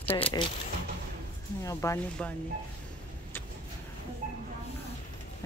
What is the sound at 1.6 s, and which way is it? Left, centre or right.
Speech, centre.